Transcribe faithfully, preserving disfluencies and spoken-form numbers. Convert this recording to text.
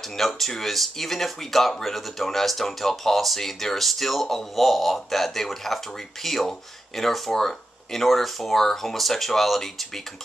To note too is, even if we got rid of the Don't Ask, Don't Tell policy, there is still a law that they would have to repeal in order for in order for homosexuality to be completely.